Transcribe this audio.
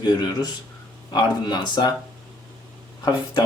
Görüyoruz. Ardındansa hafiften.